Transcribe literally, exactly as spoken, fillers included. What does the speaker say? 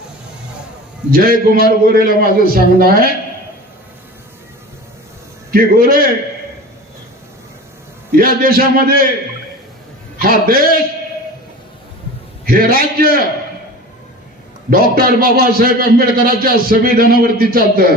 Jaykumar gorilla माझं सांगणं आहे की गोरे, या देशामध्ये हा देश, हे राज्य डॉक्टर बाबासाहेब आंबेडकरांच्या संविधानावरती चालतं.